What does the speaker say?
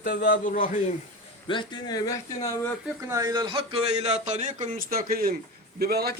Tevvabur Rahim. Vehdini vehdina ve veffikna ilel hakkı ve ila tariqin müstakim. Bi.